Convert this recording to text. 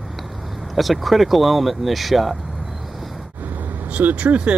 That's a critical element in this shot. So the truth